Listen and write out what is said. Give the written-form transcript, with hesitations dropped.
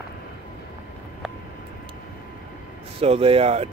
So they are